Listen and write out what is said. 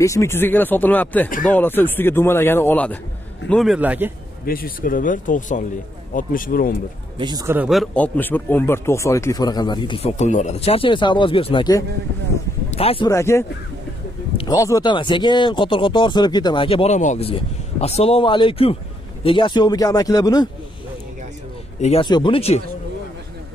5300 ga sotilmabdi. Xudo xolasa ustiga dumalagani oladi. Nomerlar aka? 541 90 61 11. 541 61 11 90 telefon raqamlariga telefon qilinaveradi. Charchamay savdosi bersin aka. Qaysi biri aka? Hozir o'taman, sekin qator-qator so'rab ketaman aka, boraman oldingizga. Assalomu alaykum. Egasi yo'qmikan amakilar buni? Egasi yo'q. Buni-chi?